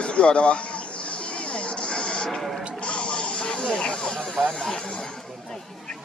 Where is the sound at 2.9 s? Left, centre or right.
Left.